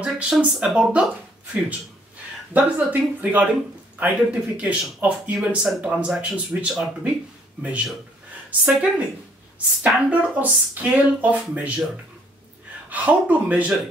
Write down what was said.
Projections about the future. That is the thing regarding identification of events and transactions which are to be measured. Secondly, standard or scale of measured. How to measure it.